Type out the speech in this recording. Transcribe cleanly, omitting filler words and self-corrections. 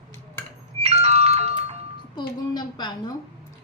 Pugong nagpano?